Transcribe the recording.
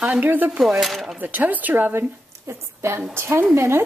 Under the broiler of the toaster oven, it's been 10 minutes.